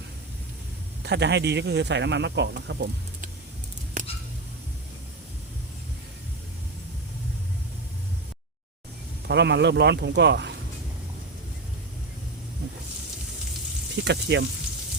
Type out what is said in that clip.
ถ้าจะให้ดีก็คือใส่น้ำมันมะกอกนะครับผม พอน้ำมันเริ่มร้อนผมก็ พริกกระเทียม